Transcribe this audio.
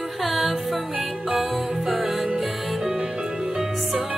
Have for me over again. So.